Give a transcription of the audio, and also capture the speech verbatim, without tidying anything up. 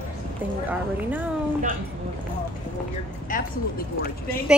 Then you already know. Well, you're absolutely gorgeous.